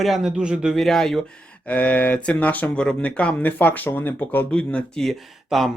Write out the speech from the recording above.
Не дуже довіряю цим нашим виробникам. Не факт, що вони покладуть на ті там.